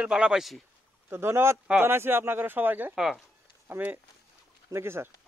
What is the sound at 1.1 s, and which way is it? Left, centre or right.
Speech, right.